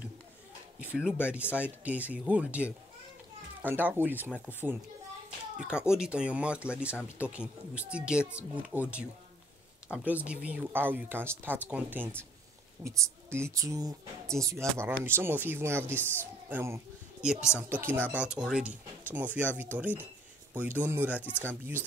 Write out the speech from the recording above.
If you look by the side, there is a hole there, and that hole is microphone. You can hold it on your mouth like this and be talking. You will still get good audio. I'm just giving you how you can start content with little things you have around you. Some of you even have this earpiece I'm talking about already. Some of you have it already, but you don't know that it can be used.